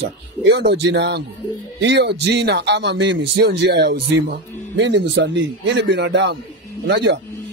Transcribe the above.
Hiyo ndo jina yangu. Hiyo jina ama mimi sio njia ya uzima. Mi ni msanii, mi ni binadamu. Unajua?